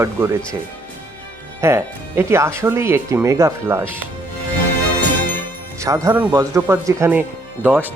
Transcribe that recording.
গড়েছে। হ্যাঁ, এটি আসলেই একটি মেগা ফ্ল্যাশ। সাধারণ বজ্রপাত যেখানে 10